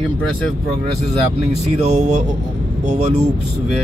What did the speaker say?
Impressive progress is happening. See the overloops where